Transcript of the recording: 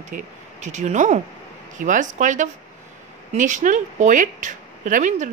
थे। Did you know he was called the national poet? Rabindra.